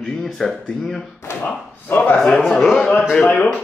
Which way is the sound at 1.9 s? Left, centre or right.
Left.